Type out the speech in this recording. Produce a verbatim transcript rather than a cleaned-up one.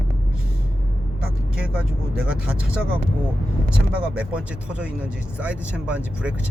딱 이렇게 해가지고 내가 다 찾아갖고 chamber가 몇 번째 터져 있는지, side chamber인지 브레이크.